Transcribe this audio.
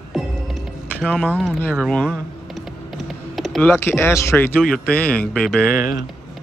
Come on, everyone. Lucky Ashtray, do your thing, baby.